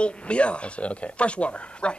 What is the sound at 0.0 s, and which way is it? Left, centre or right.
Speech, left.